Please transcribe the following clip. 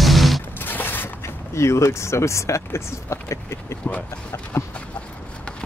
You look so satisfied. What?